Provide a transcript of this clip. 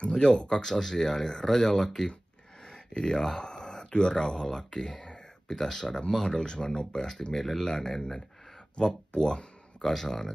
No joo, kaksi asiaa, eli rajalaki ja työrauhalaki pitäisi saada mahdollisimman nopeasti, mielellään ennen vappua kasaan.